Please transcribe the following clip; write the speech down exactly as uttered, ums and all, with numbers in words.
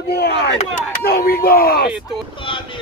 Boy! No, we go!